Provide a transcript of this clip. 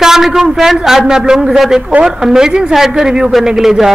अस्सलाम फ्रेंड्स, आज मैं आप लोगों के साथ एक और अमेजिंग साइट का रिव्यू करने के लिए जा